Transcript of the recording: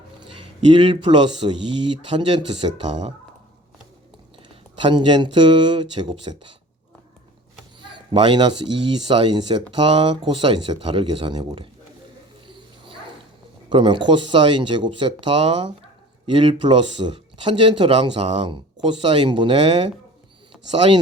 1 플러스 2 탄젠트 세타 탄젠트 제곱 세타 마이너스 2 사인 세타 코사인 세타를 계산해 보래. 그러면 코사인 제곱 세타 1 플러스 탄젠트를 항상 코사인 분의 사인.